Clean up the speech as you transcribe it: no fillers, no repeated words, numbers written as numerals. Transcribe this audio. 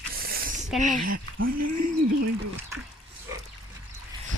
Kani.